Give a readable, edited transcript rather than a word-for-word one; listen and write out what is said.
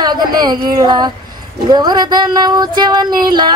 अग्ने गिळा गोवर्धन उचवनीला.